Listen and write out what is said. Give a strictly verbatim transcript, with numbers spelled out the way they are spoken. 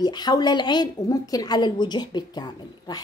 حول العين وممكن على الوجه بالكامل. راح.